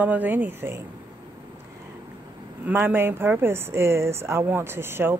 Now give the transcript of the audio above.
Of anything. My main purpose is I want to show